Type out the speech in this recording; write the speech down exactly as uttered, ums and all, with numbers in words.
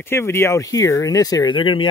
Activity out here in this area. They're gonna be